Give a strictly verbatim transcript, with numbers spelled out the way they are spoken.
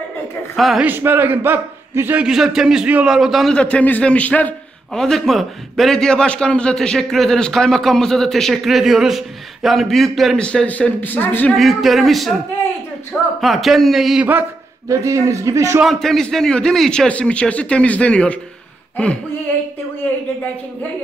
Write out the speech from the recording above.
Ha, hiç merak etme. Bak güzel güzel temizliyorlar. Odanı da temizlemişler. Anladık mı? Belediye başkanımıza teşekkür ederiz. Kaymakamımıza da teşekkür ediyoruz. Yani büyüklerimiz, sen, sen, siz bizim büyüklerimizsin. Çok iyiydi, çok. Ha, kendine iyi bak. Dediğimiz gibi şu an temizleniyor değil mi? İçerisi içerisi temizleniyor. E, bu yerde, bu yerde de şimdi her.